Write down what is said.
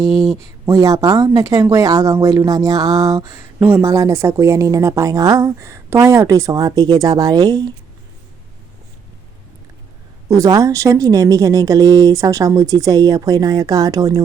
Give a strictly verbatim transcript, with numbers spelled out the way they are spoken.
မွေရပါနှခမ်းခွဲအာခေါင်ခွဲလူနာများအားနိုဝင်ဘာလနှစ်ဆယ့်ကိုးရက်နေ့နံနက်ပိုင်းကသွားရောက်တွေ့ဆုံအားပေးခဲ့ကြပါတယ်။ဦးစွာရှမ်းပြည်နယ်မိခင်နှင့်ကလေးစောင့်ရှောက်မှုကြီးကြပ်ရေးအဖွဲ့နာယကဒေါ်ညို